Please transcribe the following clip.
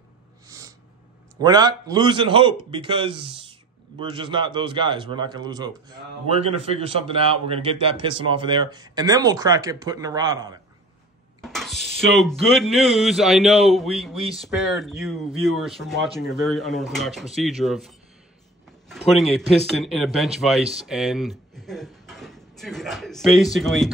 We're not losing hope because we're just not those guys. We're not going to lose hope. No. We're going to figure something out. We're going to get that piston off of there, and then we'll crack it putting a rod on it. So good news. I know we spared you viewers from watching a very unorthodox procedure of putting a piston in a bench vise and Two guys basically